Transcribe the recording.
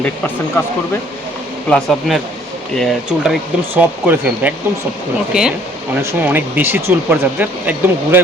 100% কাজ করবে, প্লাস আপনার চুলটা একদম সফট করে ফেলবে, একদম সফট করে ফেলবে। অনেক সময় অনেক বেশি চুল পড়ে যাদের, একদম ঘুরায়।